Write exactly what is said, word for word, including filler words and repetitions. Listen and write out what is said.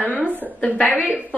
The very